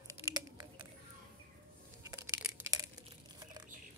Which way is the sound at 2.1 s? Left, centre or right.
Centre.